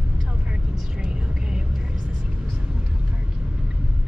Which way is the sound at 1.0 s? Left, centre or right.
Centre.